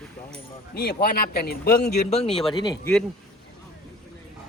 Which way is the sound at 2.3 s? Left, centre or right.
Centre.